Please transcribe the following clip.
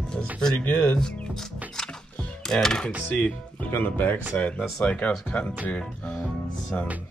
That's pretty good. Yeah, you can see, look on the back side. That's like I was cutting through some.